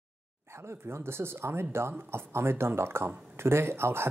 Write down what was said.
Hello everyone, this is Ahmed Don of ahmeddon.com. Today I'll have